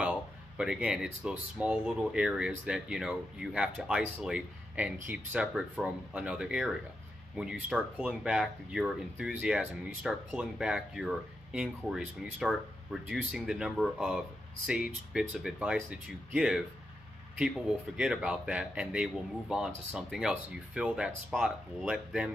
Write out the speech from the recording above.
But again, it's those small little areas that, you know, you have to isolate and keep separate from another area. When you start pulling back your enthusiasm, when you start pulling back your inquiries, when you start reducing the number of sage bits of advice that you give, people will forget about that and they will move on to something else. You fill that spot, let them